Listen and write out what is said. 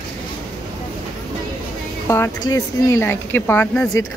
पार्थ के लिए इसलिए नहीं लाए क्योंकि पार्थ ना ज़िद।